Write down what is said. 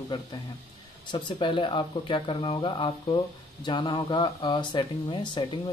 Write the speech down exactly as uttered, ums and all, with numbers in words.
करते हैं। सबसे पहले आपको क्या करना होगा, आपको जाना होगा सेटिंग में। सेटिंग में।